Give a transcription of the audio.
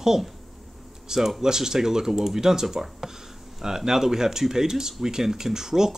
Home. So let's just take a look at what we've done so far. Now that we have two pages, we can control